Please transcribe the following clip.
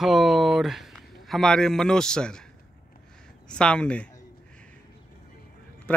और हमारे मनोज सर सामने।